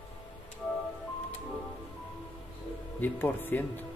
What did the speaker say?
10%.